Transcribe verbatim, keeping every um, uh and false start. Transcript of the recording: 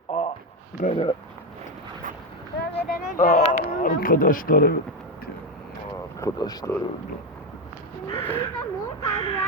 Aa, böyle. Aa, arkadaşlar öldü. Arkadaşlar öldü. Şimdi Montag.